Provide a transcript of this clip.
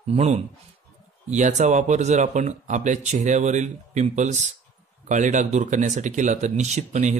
म्हणून याचा वापर जर आपण आपल्या चेहऱ्यावरील पिंपल्स, काळे डाग दूर करण्यासाठी केला तर निश्चितपणे हे